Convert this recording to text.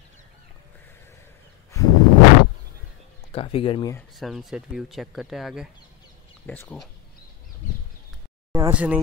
काफ़ी गर्मी है। Sunset view check करते हैं आगे, let's go. यहाँ से नहीं।